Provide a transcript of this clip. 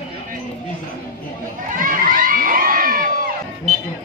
Bisa.